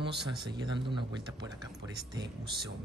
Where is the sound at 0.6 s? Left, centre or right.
Centre.